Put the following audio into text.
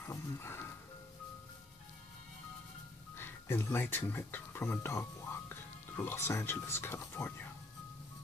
Enlightenment from a dog walk through Los Angeles, California.